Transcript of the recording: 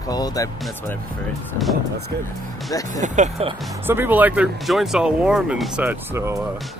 Cold, that's what I prefer. So. Oh, that's good. Some people like their joints all warm and such, so.